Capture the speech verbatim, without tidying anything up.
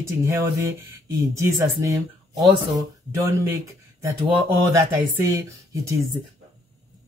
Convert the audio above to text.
Eating healthy in Jesus' name. Also, don't make that all, all that I say it is.